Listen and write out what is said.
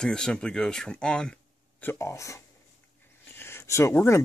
That simply goes from on to off. So we're going to